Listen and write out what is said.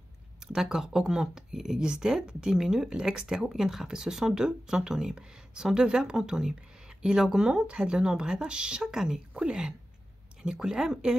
D'accord, augmente يزداد، diminue العكس تاعو ينخفض. Ce sont deux antonymes, ce sont deux verbes antonymes. Il augmente هذا le nombre هذا chaque année، كل عام، يعني كل عام.